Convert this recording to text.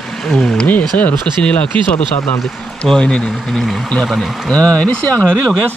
Oh, ini saya harus kesini lagi suatu saat nanti. Oh, ini nih, kelihatan nih. Nah, ini siang hari loh guys.